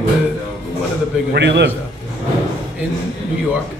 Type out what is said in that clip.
One of the bigger Where do you live? In New York.